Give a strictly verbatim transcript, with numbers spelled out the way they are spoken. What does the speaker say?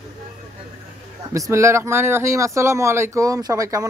বিসমিল্লাহির রহমানির রহিম। আসসালামু আলাইকুম, সবাই কেমন?